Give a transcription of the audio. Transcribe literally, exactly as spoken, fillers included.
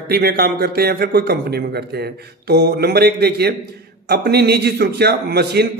Factory में काम करते हैं या फिर कोई कंपनी में करते हैं। तो नंबर एक देखिए, अपनी निजी सुरक्षा मशीन।